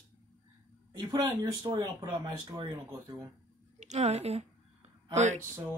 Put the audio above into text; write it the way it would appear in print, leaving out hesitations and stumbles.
You put out your story, and I'll put out my story, and I'll go through them. Alright, yeah. Alright, so.